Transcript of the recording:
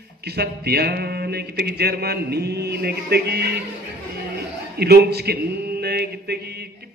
Ki Satya ne, kita ki Germany ne, kita ki Ilom Chicken ne, kita ki